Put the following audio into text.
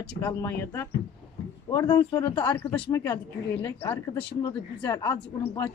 Açık Almanya'da. Oradan sonra da arkadaşıma geldik yürüyerek. Arkadaşımla da güzel azıcık onun bahçesi.